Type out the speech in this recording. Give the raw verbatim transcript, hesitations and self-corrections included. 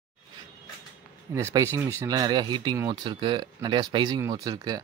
இந்த ஸ்பைசிங் மிஷினில் நிறையா ஹீட்டிங் மோட்ஸ் இருக்குது, நிறையா ஸ்பைசிங் மோட்ஸ் இருக்குது.